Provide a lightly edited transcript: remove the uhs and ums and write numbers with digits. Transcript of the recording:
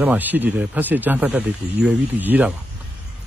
မှာရှိနေတဲ့ဖက်စစ်အကြမ်းဖက်တပ်တွေကိုရည်ရွယ်ပြီးသူရေးတာပါ။